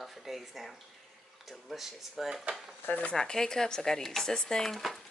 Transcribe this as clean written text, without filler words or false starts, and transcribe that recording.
For days now. Delicious, but because it's not K-Cups, I gotta use this thing.